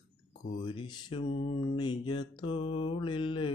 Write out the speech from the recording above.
കുരിശും നിജ തോളിൽ.